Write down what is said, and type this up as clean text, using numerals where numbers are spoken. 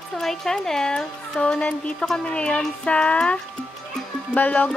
To my channel. So, nandito kami ngayon sa Balogo.